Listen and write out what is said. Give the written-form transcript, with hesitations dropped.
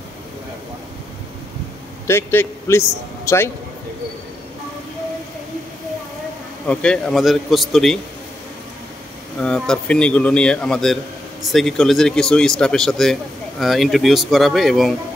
Take, take, please try. Okay, আমাদের কস্তুরি তার ফিন্নিগুলো নিয়ে আমাদের সেগি কলেজের কিছু স্টাফের সাথে ইন্ট্রোডিউস করাবে এবং।